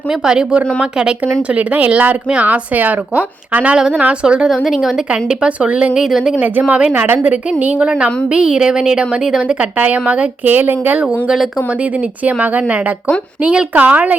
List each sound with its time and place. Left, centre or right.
0.1 s a woman's voice: centre
4.4 s speech: centre
5.1 s a woman's voice: centre
6.4 s a woman's voice: right
7.6 s a woman's voice: right
9.7 s a woman's voice: right
10.5 s a woman's voice: right
12.2 s a woman's voice: right